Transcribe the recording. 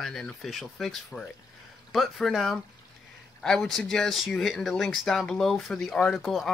Find an official fix for it. But for now, I would suggest you hitting the links down below for the article.